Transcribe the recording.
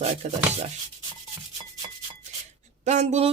Arkadaşlar. Ben bunu